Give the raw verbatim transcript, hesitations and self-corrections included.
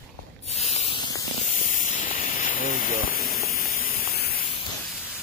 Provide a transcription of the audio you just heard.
There we go.